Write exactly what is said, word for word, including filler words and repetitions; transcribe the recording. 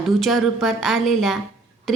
जादूच्या रूपात आलेल्या.